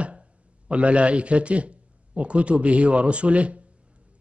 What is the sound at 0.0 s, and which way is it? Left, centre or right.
A man's voice, right.